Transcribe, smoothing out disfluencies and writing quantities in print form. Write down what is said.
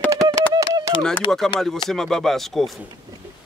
Tunajua kama alivyosema Baba Askofu,